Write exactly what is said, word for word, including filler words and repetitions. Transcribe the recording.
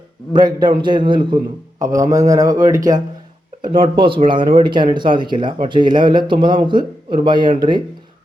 Break down ചെയ്ത് നിൽക്കുന്നു. അപ്പോൾ നമ്മൾ എങ്ങനെ മേടിക്കുക? Not possible. അങ്ങനെ മേടിക്കാനായിട്ട് സാധിക്കില്ല. പക്ഷേ ഈ ലെവലെത്തുമ്പോൾ നമുക്ക് ഒരു ബൈ എൻട്രി.